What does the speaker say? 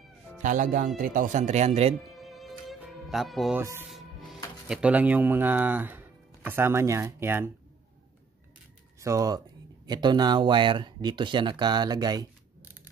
Sa halagang 3,300. Tapos ito lang yung mga kasama niya, yan. So ito na wire, dito siya nakalagay.